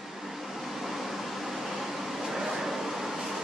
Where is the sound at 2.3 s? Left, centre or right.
Centre.